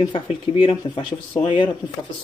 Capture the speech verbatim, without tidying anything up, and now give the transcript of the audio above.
تنفع في الكبيرة، ما تنفعش في الصغيرة، بتنفع في.